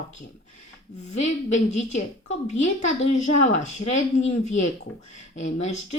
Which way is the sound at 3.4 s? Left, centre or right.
Left.